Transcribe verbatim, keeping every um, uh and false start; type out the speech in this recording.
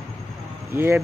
ये।